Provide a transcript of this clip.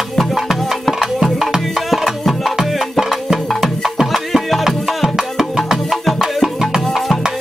முகமான பொருள் அருள வேண்டும். ஆதி அருணாச்சலம் அமர்ந்த பெருமாளே.